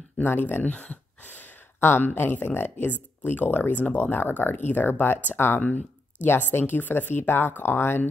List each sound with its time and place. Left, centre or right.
0.2 s speech: left
1.2 s a sound: left
1.8 s speech: left
2.9 s speech: left
3.7 s speech: left
4.0 s speech: left
5.6 s speech: left
6.2 s speech: left